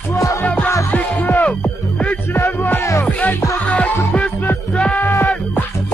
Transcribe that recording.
To all the Uprising crew, each and every one of you, make some noise for Christmas time!